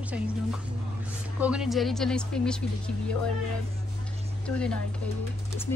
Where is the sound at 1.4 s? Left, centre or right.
Centre.